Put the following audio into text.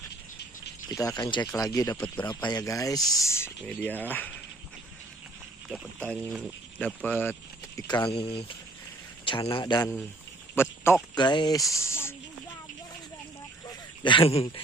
Kita akan cek lagi dapat berapa ya guys. Ini dia. Dapat ikan channa dan betok guys. Dan